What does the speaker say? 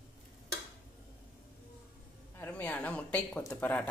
அருமையான முட்டை கொத்து பரோட்டா.